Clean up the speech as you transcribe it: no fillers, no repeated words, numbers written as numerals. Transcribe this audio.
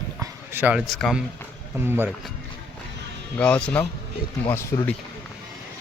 शाळेचं काम नंबर 1. गावाचं नाव एक मासुर्डी.